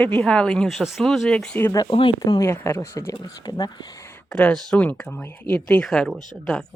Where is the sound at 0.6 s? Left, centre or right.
Centre.